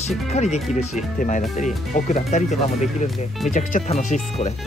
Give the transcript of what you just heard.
しっかりできるし、手前だったり奥だったりとかもできるんで、めちゃくちゃ楽しいっす、これ。